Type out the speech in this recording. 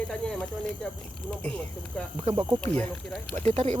Tanya macam mana kita Gunung Bukan buat kopi ya? Buat teh tarik.